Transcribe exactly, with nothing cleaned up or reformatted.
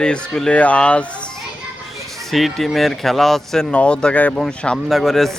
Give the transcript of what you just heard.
স্কুলে আজ সি টিমের খেলা হচ্ছে নওদাগা এবং শ্যামনগরের।